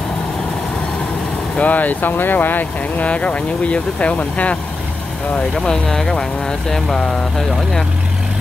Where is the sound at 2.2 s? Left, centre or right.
Left.